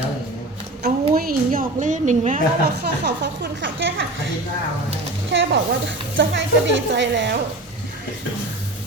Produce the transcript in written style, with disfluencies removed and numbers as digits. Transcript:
โอ้ยหญิงหยอกเล่นหญิงแม่เอาละค่ะขอบพระคุณค่ะแค่ค่ะ อาทิตย์หน้าเอามาให้ แค่บอกว่าจะให้ก็ดีใจแล้ว